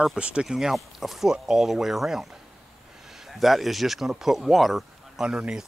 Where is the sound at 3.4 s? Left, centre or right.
Centre.